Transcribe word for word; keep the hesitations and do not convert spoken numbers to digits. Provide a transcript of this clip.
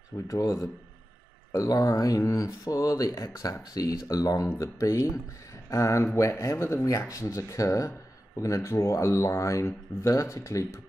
So we draw the line for the x-axis along the beam, and wherever the reactions occur, we're going to draw a line vertically.